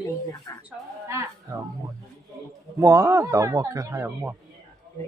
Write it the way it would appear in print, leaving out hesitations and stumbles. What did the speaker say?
Muaj, tau muaj kawg haj yam muaj.